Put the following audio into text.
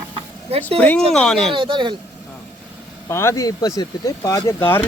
Spring onion. இதழ்கள். பாதி இப்போ சேர்த்துட்டு பாதியை.